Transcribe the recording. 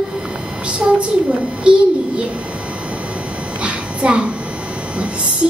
飘进我的衣里，打在我的心。